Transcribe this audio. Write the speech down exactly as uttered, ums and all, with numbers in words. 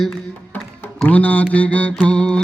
कोणाचे ग कोण.